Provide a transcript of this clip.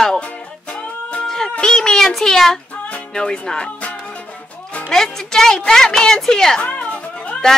B-Man's here. No, he's not. Mr. J, Batman's here. That